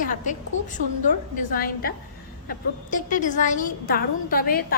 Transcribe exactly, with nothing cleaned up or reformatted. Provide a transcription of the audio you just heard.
হাতে খুব সুন্দর ডিজাইনটা, প্রত্যেকটা ডিজাইনই দারুণ। তবে।